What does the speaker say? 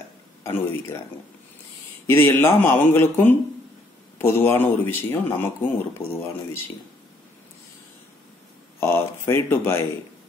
அனுபவிக்கிறாங்க. இது எல்லாம் அவங்களுக்கும் பொதுவான ஒரு விஷயம், நமக்கும் ஒரு பொதுவான விஷயம். Are fed by.